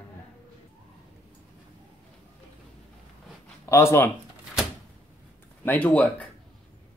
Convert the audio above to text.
Arslan. Major work.